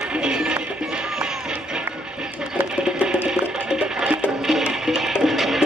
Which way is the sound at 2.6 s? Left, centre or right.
Centre.